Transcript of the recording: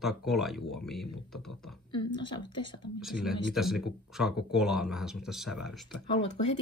Kolajuomia, mutta No sä voit testata, miltä se silleen, että mitä se niinku, saako kolaan vähän semmoista säväystä. Haluatko heti?